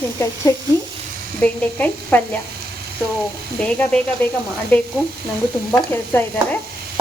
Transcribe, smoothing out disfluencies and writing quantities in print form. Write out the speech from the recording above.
ಮೆಣಸಿನ್ಕಾಯಿ ಚಟ್ನಿ, ಬೆಂಡೆಕಾಯಿ ಪಲ್ಯ. ಸೊ ಬೇಗ ಬೇಗ ಬೇಗ ಮಾಡಬೇಕು, ನನಗೂ ತುಂಬ ಕೆಲಸ ಇದ್ದಾವೆ.